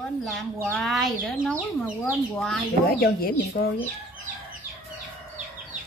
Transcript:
Quên làm hoài để nói mà quên hoài luôn. Gửi cho Diễm giùm cô với.